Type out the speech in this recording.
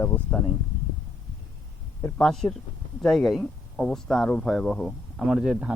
ব্যবস্থা নেই। এর পাশের জায়গায় অবস্থা আরও ভয়াবহ। আমার যে ধান।